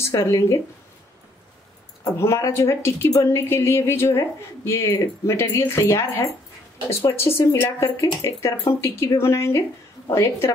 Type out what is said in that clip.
कर लेंगे। अब हमारा जो है टिक्की बनने के लिए भी जो है ये मटेरियल तैयार है। इसको अच्छे से मिला करके एक तरफ हम टिक्की भी बनाएंगे और एक तरफ।